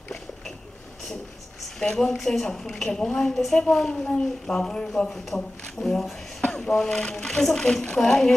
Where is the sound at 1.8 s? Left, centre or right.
Centre.